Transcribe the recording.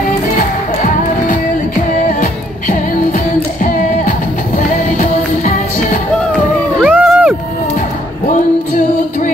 But I don't really care. Hands in the air, ready for some action. Woo! 1, 2, 3.